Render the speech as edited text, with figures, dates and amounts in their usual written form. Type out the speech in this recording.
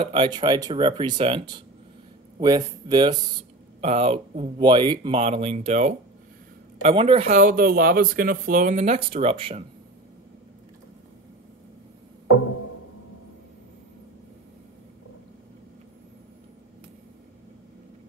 I tried to represent with this white modeling dough. I wonder how the lava is going to flow in the next eruption.